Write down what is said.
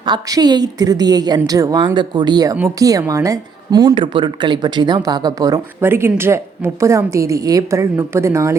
அக்ஷயை திருதியை அன்று வாங்கக்கூடிய முக்கியமான 3 பொருட்களை பற்றி தான் பார்க்க போகிறோம். வருகின்ற 30ஆம் தேதி ஏப்ரல் 30 4.